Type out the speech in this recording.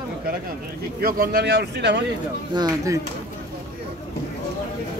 Karakan erkek. Yok, onların yavrusu değil ama. Ha, değil.